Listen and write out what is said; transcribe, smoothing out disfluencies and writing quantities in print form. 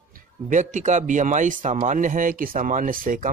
व्यक्ति का बीएमआई सामान्य है कि सामान्य से कम।